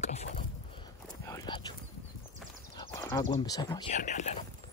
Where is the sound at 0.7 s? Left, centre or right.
Centre.